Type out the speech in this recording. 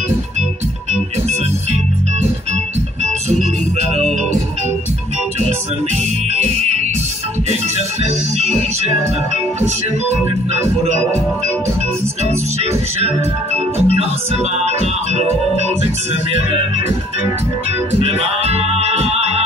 Jen jsem chyt vzhůru bradou, chtěl jsem být, jenže ten žen už jen pohyb nad vodou. Z všech žen potkal jsem vám náhodou, řekl jsem jeden, bude má.